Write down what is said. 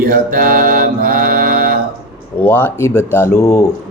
ইয়াতামা। ওয়া ইবতালু।